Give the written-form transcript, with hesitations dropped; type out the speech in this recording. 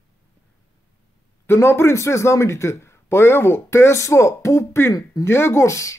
Da nabrojim sve znamenite. Pa evo, Tesla, Pupin, Njegoš.